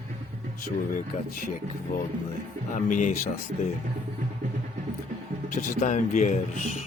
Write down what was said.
Człowieka ciek wodny, a mniejsza z tym. Przeczytałem wiersz.